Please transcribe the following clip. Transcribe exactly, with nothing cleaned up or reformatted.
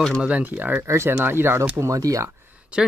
有什么问题，而而且呢一点都不磨地啊。其实。